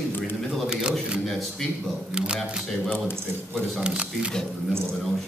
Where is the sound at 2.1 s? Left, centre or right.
Centre.